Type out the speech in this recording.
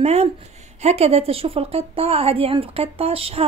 هكذا تشوف القطة هذه عند القطة شهر.